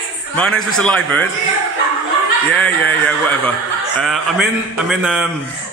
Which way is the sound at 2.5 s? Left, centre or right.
Centre.